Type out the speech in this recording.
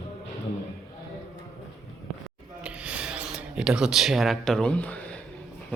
ধন্যবাদ। এটা হচ্ছে আর একটা রুম।